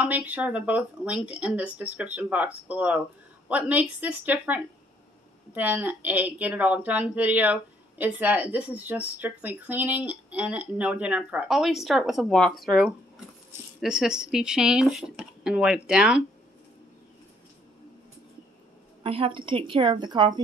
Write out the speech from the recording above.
I'll make sure they're both linked in this description box below. What makes this different than a get it all done video is that this is just strictly cleaning and no dinner prep. Always start with a walkthrough. This has to be changed and wiped down. I have to take care of the coffee.